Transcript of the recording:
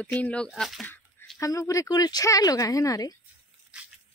तीन लोग, हम लोग पूरे कुल छह लोग आए हैं ना रे।